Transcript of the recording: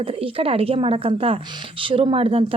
ಈ ಕಡೆ ಅಡುಗೆ ಮಾಡೋಕ್ಕಂತ ಶುರು ಮಾಡಿದಂಥ.